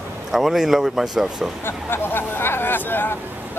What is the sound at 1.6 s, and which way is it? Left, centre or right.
Speech, left.